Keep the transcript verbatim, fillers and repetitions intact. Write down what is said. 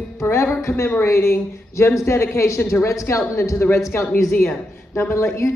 Forever commemorating Jim's dedication to Red Skelton and to the Red Skelton Museum. Now I'm gonna let you